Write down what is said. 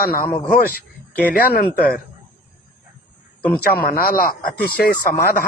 नामघोष केल्यानंतर तुमच्या मनाला अतिशय समाधान.